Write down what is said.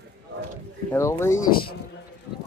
And a leash.